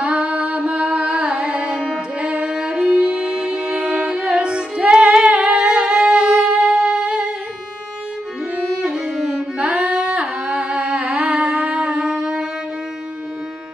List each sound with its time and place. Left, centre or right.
0.0 s music: right
8.5 s music: centre
9.6 s humming: right
12.1 s music: centre